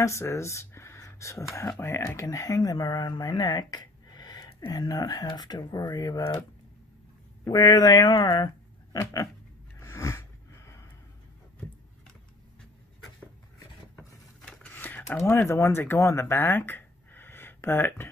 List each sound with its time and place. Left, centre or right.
0.0 s speech: left
1.8 s speech: left
2.0 s speech: left
4.6 s speech: left
5.6 s speech: left
7.4 s speech: left
9.0 s speech: left
9.8 s a sound: left
13.9 s a sound: centre
14.6 s a sound: left
15.3 s speech: left